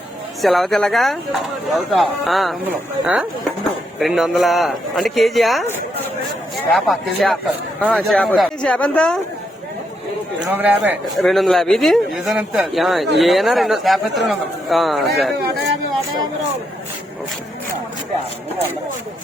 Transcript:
సెలవు ఎలాగా? 200 అంటే కేజీయా? చేప. చేప ఎంత? 250. 250. ఇది ఏనా రెండు? చేప 200. సరే.